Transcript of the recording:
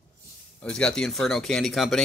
Oh, he's got the Inferno Candy Company.